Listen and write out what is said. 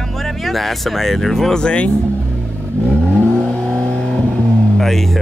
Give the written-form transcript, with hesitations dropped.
Amor à minha vida. Nossa, mas é nervoso, hein? Aí.